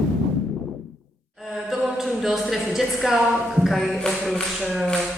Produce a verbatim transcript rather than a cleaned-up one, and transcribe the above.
Dołączym do strefy dziecka, kaj oprócz.